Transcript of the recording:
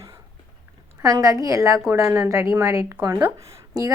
ಹಾಗಾಗಿ ಎಲ್ಲ ಕೂಡ ನಾನು ರೆಡಿ ಮಾಡಿ ಇಟ್ಕೊಂಡು ಈಗ.